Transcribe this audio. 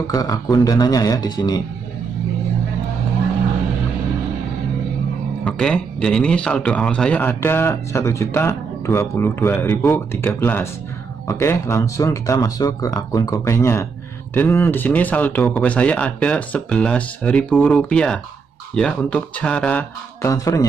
Ke akun Dananya ya di sini. Oke, dia ini saldo awal saya ada 1.022.013. Oke, langsung kita masuk ke akun GoPay-nya. Dan di sini saldo GoPay saya ada Rp11.000. Ya, untuk cara transfernya.